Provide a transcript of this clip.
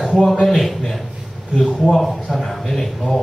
ขั้วแม่เหล็กเนี่ยคือขั้วของสนามแม่เหล็กโลก